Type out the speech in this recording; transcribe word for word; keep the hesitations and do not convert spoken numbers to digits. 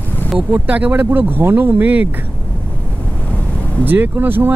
ওপরটা একেবারে পুরো ঘন মেঘ, যে কোনো সময়।